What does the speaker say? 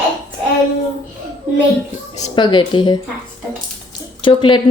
And make spaghetti હે. Spaghetti. Chocolate.